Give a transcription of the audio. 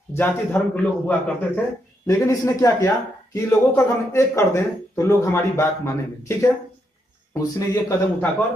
जाति धर्म के लोग हुआ करते थे, लेकिन इसने क्या किया कि लोगों का हम एक कर दें तो लोग हमारी बात मानेंगे, ठीक है। उसने ये कदम उठाकर।